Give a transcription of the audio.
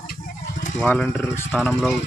Volunteer స్థానంలో.